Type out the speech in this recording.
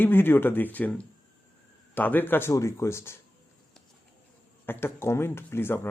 ভিডিওটা দেখছেন তাদের কাছেও রিকোয়েস্ট, একটা কমেন্ট প্লিজ আপনারা।